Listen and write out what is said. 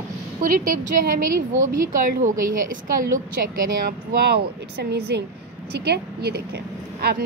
पूरी टिप जो है मेरी वो भी कर्ल हो गई है। इसका लुक चेक करें आप, wow it's amazing. ठीक है, ये देखें आपने।